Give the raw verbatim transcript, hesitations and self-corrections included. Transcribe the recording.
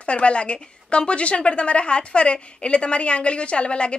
ફરવા લાગે. કમ્પોઝિશન પર તમારા હાથ ફરે એટલે તમારી આંગળીઓ ચાલવા લાગે.